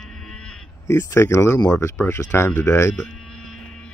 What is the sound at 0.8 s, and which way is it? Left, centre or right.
Speech, left.